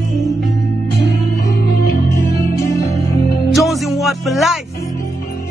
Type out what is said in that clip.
Jonesing Ward for life.